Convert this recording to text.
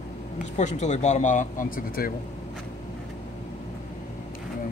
Just push them until they bottom out onto the table. And then